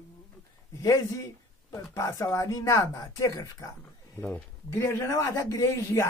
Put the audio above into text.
هێزی پاسەوانی ناما، تێکەشکا. گرێژەنە واتە گرێی ژیان.